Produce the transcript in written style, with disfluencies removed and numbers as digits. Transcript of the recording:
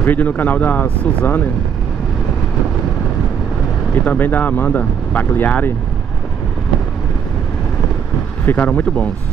Vídeo no canal da Suzane e também da Amanda Pagliari. Ficaram muito bons.